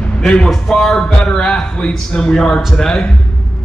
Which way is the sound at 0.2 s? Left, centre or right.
Left.